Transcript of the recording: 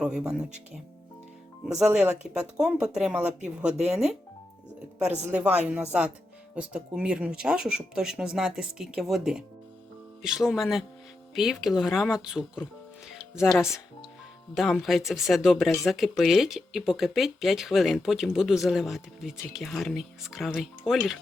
Баночки. Залила кипятком, потримала півгодини. Тепер зливаю назад ось таку мірну чашу, щоб точно знати, скільки води. Пішло в мене пів кілограма цукру. Зараз дам, хай це все добре закипить і покипить 5 хвилин. Потім буду заливати. Подивіться, який гарний яскравий колір.